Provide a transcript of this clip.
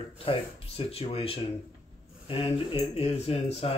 Type situation, and it is inside.